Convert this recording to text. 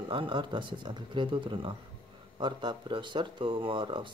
On or tap switch until gray to turn off, or tap browser to more.